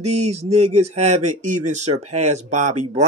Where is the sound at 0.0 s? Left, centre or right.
Right.